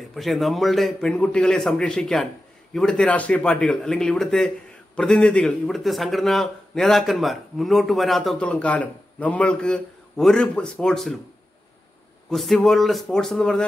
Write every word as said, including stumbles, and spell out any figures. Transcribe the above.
പക്ഷേ നമ്മളുടെ പെൺകുട്ടികളെ സംരക്ഷിക്കാൻ ഇവിടുത്തെ രാഷ്ട്രീയ പാർട്ടികൾ അല്ലെങ്കിൽ ഇവിടുത്തെ പ്രതിനിധികൾ, ഇവിടുത്തെ സംഘടനാ നേതാക്കന്മാർ മുന്നോട്ട് വരാത്തടത്തോളം കാലം നമ്മൾക്ക് ഒരു സ്പോർട്സിലും, ഗുസ്തി പോലുള്ള സ്പോർട്സ് എന്ന് പറഞ്ഞാൽ.